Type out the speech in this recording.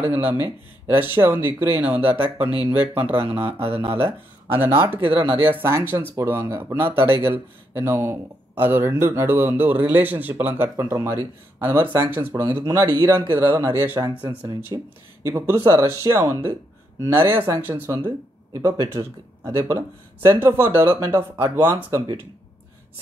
எல்லாமே ரஷ்யா வந்து யுக்ரைனை வந்து அட்டாக் பண்ணி இன்வைட் பண்ணுறாங்கன்னா அதனால் அந்த நாட்டுக்கு எதிராக நிறையா சாங்ஷன்ஸ் போடுவாங்க. அப்படின்னா தடைகள், இன்னும் அது ரெண்டு நடுவே வந்து ஒரு ரிலேஷன்ஷிப்பெல்லாம் கட் பண்ணுற மாதிரி அந்த மாதிரி சாங்ஷன்ஸ் போடுவாங்க. இதுக்கு முன்னாடி ஈரானுக்கு எதிராக தான் நிறையா சாங்ஷன்ஸ் இருந்துச்சு. இப்போ புதுசாக ரஷ்யா வந்து நிறையா சாங்ஷன்ஸ் வந்து இப்போ பெற்றிருக்கு. அதே போல் Centre for Development of Advance Computing.